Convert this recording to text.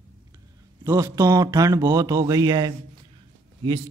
दोस्तों ठंड बहुत हो गई है। इस।